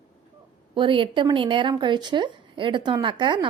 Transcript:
ஒரு 8 மணி நேரம் கழித்து எடுத்தோம்னாக்கா.